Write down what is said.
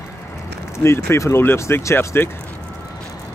Need to pay for no lipstick, chapstick.